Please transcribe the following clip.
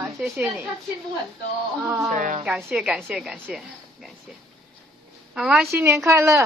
谢谢你。他进步很多。哦，感谢感谢感谢感谢，妈妈新年快乐。